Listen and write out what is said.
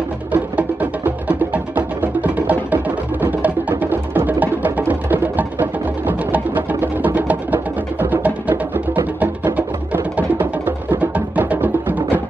(no speech)